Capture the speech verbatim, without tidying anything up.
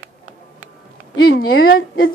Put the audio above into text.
You knew that.